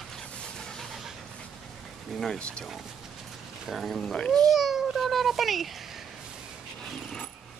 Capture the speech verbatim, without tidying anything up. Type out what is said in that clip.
Be nice to him. Carry him nice. Whoa, the little bunny.